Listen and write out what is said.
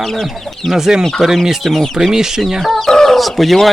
Але на зиму перемістимо в приміщення. Сподіваюся,